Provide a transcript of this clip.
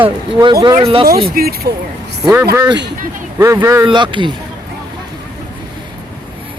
We're very lucky. Most beautiful. So We're very lucky.